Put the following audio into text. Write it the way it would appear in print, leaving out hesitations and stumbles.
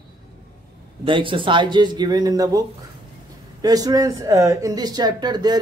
The exercises given in the book. Dear students, in this chapter there